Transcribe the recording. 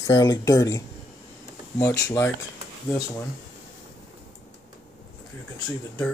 Fairly dirty, much like this one. If you can see the dirt.